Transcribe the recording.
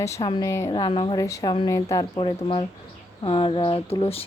সামনে, রান্নাঘরের সামনে, তারপরে তোমার আর তুলসী।